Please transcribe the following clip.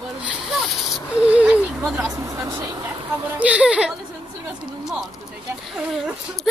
Jeg sikker på at Rasmus kan shake. Han bare, ja, det synes det ganske normalt å shake.